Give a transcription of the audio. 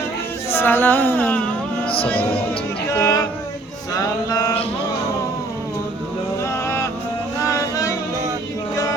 সালাম। সালাম।